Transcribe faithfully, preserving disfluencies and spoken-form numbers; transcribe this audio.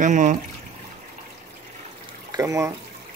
Come on. Come on.